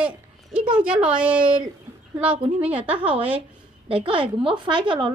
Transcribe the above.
Ib daig coj los lo kuv niag me nyuam taub hau, daim koj kuv muab faib coj los.